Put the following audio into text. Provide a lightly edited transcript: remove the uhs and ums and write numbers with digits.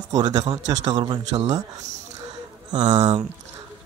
করে দেখানোর চেষ্টা করবো ইনশাল্লাহ।